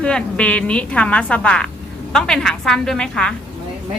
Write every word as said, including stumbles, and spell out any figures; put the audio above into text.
พื่อนเบนิธรรมสบะ ต้องเป็นหางสั้นด้วยไหมคะ ไม่ไม่